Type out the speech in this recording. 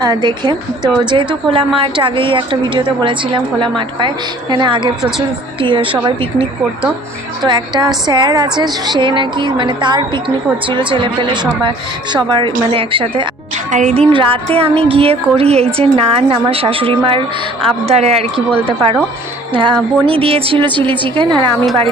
দেখে। তো যেহেতু খোলা মাঠ, আগেই একটা ভিডিওতে বলেছিলাম খোলা মাঠ পায়, এখানে আগে প্রচুর সবাই পিকনিক করতো। তো একটা স্যার আছে, সে নাকি মানে তার পিকনিক হচ্ছিল ছেলেপেলে সবার সবার মানে একসাথে। আর এদিন রাতে আমি গিয়ে করি এই যে নান, আমার শাশুড়ি মার আবদারে আর কি বলতে পারো। বনি দিয়েছিল চিলি চিকেন, আর আমি বাড়ি।